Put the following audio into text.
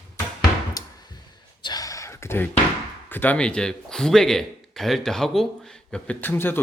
자, 이렇게 되어 있고, 그 다음에 이제 900에 가열대 하고 옆에 틈새도.